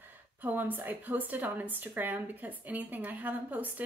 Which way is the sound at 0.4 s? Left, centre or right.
Right.